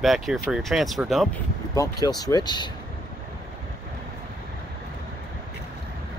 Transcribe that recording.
Back here for your transfer dump, your bump kill switch.